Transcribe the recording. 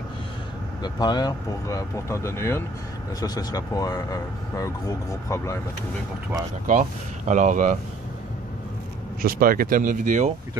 De paire pour t'en donner une. Mais ça, ce sera pas un gros, gros problème à trouver pour toi, d'accord? Alors, j'espère que tu aimes la vidéo.